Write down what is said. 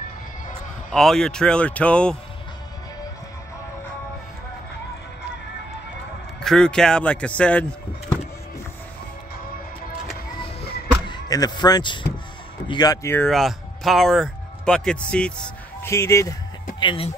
All your trailer tow. Crew cab, like I said. In the front, you got your power bucket seats, heated and